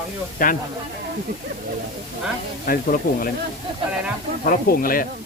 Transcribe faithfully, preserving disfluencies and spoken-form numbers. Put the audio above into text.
จาน ไอ้โทรโข่งอะไรเนี่ย อะไรนะ โทรโข่งอะไรอะ